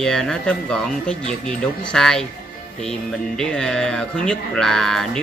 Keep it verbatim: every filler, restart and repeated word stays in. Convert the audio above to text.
Nói tóm gọn cái việc gì đúng sai thì mình đi, thứ nhất là nếu.